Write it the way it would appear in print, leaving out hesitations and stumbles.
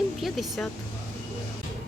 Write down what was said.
50.